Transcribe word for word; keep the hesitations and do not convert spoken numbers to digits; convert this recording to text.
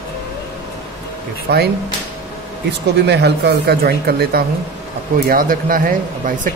Okay fine, इसको भी मैं हल्का हल्का ज्वाइन कर लेता हूँ। आपको याद रखना है बाइसेक्ट।